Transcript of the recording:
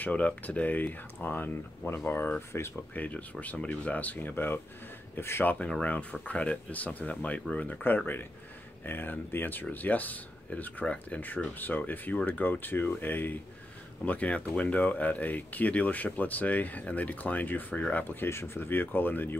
Showed up today on one of our Facebook pages where somebody was asking about if shopping around for credit is something that might ruin their credit rating. And the answer is yes, it is correct and true. So if you were to go to I'm looking at the window at a Kia dealership, let's say, and they declined you for your application for the vehicle, and then you